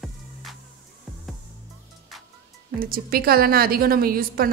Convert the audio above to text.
இந்த சிப்பி காளானை அதிகம் நம்ம யூஸ் பண்ண.